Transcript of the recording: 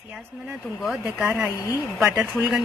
यास मना तुंगो decker high butter फूल।